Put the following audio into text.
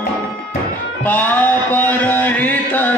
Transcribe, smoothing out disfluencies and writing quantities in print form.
పాపరహిత.